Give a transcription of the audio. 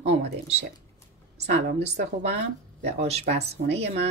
آماده می‌شه. سلام دوست خوبم، به آشپزخونه من.